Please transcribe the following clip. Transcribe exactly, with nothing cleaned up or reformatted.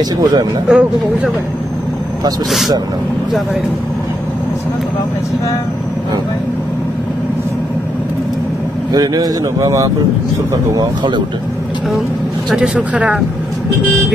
एसे गोबाव जाबायमोन ना? औ, गोबाव जाबाय। पास बोसोरसो जाबाय नामा? जाबाय। खायसेबा गोबाव, खायसेबा माबाय। ओरैनो जेन'बा माबाफोर सरखारखौ माबा खावलायहरदों? औ, जाहाथे सरखारा।